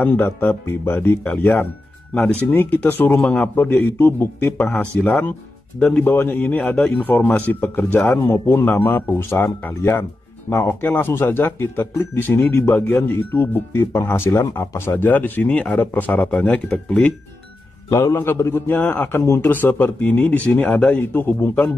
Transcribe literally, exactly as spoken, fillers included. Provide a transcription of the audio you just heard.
Data pribadi kalian. Nah, di sini kita suruh mengupload yaitu bukti penghasilan, dan di bawahnya ini ada informasi pekerjaan maupun nama perusahaan kalian. Nah, oke, langsung saja kita klik di sini di bagian yaitu bukti penghasilan apa saja. Di sini ada persyaratannya, kita klik. Lalu langkah berikutnya akan muncul seperti ini. Di sini ada yaitu hubungkan.